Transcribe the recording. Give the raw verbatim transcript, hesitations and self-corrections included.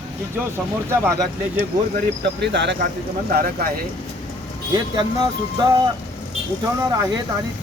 की जो समोरच्या भागातले जे गोरगरीब टपरीधारक, अतिक्रमणधारक आहे, हे त्यांना सुद्धा उठवणार आहेत आणि.